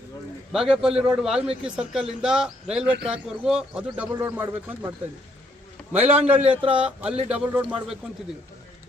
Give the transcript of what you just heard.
Bagepalli road Valmiki ಸರ್ಕಲ್ಲಿಂದ railway ಟ್ರ್ಯಾಕ್ವರೆಗೂ ಅದು double road ಮಾಡಬೇಕು ಅಂತ ಮಾಡ್ತಾಯಿದ್ದೀವಿ. ಮೈಲಾಂಡಹಳ್ಳಿ ಹತ್ರ ಅಲ್ಲಿ ಡಬಲ್ ರೋಡ್ ಮಾಡಬೇಕು ಅಂತಿದ್ದೀವಿ.